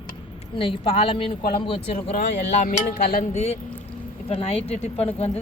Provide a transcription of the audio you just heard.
இன்னைக்கு பாலை மீன் குழம்பு வச்சுருக்குறோம். எல்லா மீனும் கலந்து. இப்போ நைட்டு டிஃபனுக்கு வந்து.